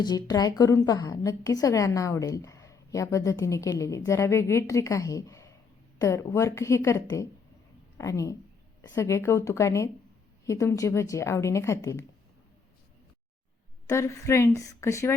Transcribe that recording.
भजी try करून पहा, नक्की सगळ्यांना आवडेल. या पद्धतीने केलेली जरा वेगळी ट्रिक आहे, तर वर्कही करते आणि सगळे कौतुकाने ही तुमची भजी आवडीने खातील. तर फ्रेंड्स, कशी वाटली?